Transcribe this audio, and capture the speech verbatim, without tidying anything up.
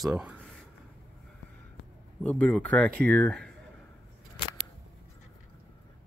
So a little bit of a crack here.